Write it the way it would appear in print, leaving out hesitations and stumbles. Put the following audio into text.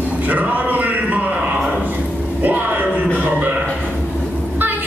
Can I believe my eyes? Why have you come back? I